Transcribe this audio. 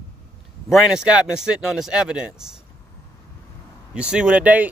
Brandon Scott been sitting on this evidence. You see what the date?